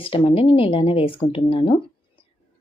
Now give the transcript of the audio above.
ఇష్టం అండి, నేను ఇలానే వేసుకుంటున్నాను.